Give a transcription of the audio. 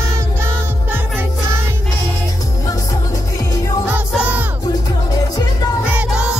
건 perfect timing. 망설일 필요 없어. 불편해진다 해도.